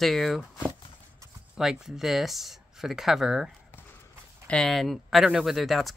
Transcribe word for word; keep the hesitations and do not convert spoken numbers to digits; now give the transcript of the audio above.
Do like this for the cover. And I don't know whether that's